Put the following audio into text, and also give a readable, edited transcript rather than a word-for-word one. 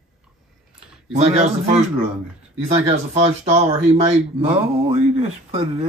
You think that was the first? You think that was the first dollar he made? No, he just put it